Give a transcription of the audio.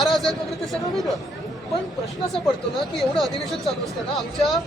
नाराज आहेत वगैरे ते सगळं वेगळं, पण प्रश्न असा पडतो ना की एवढं अधिवेशन चालू असताना आमच्या.